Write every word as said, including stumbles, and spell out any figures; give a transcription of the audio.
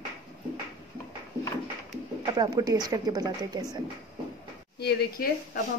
अब आपको टेस्ट करके बताते हैं कैसा है। ये देखिए, अब हम।